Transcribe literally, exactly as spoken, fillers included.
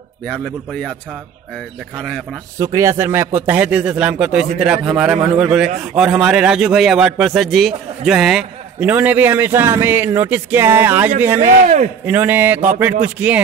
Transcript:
Bihar level पर ये अच्छा दिखा रहे हैं अपना। शुक्रिया सर, मैं आपको तहे दिल से सलाम करता हूँ। इसी तरह आप हमारा मनोबल बढ़े। और हमारे राजू भाई अवार्ड प्रसाद जी जो हैं, इन्होंने भी हमेशा हमें नोटिस किया है, आज भी हमें इन्होंने कॉपरेट कुछ किए हैं।